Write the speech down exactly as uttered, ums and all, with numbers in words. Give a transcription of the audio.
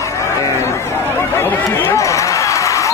And level two great.